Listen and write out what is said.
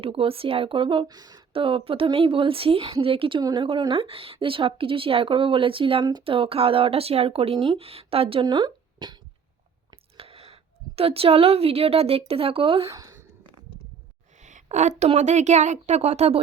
এটুকু শেয়ার করব। তো প্রথমেই বলছি যে কিছু মনে করো না যে সব কিছু শেয়ার করবো বলেছিলাম, তো খাওয়া দাওয়াটা শেয়ার করিনি তার জন্য। তো চলো ভিডিওটা দেখতে থাকো। আর তোমাদেরকে আরেকটা কথা।